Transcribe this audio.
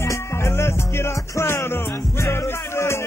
And let's get our clown on. You know what I'm saying?